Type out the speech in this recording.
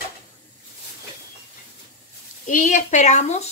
Y esperamos.